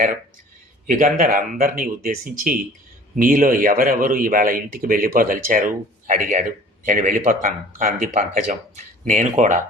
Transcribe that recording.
యుగంధర్ అందరినీ ఉద్దేశించి, మీలో ఎవరెవరు ఇవాళ ఇంటికి వెళ్ళిపోదలిచారు అడిగాడు. నేను వెళ్ళిపోతాను అంది పంకజం. నేను కూడా.